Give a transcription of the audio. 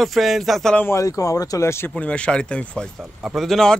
Friends, আসসালামু আলাইকুম। আমরা চলে আসছি পূর্ণিমার শাড়িতে। আমি ফয়সাল, আপনাদের জন্য।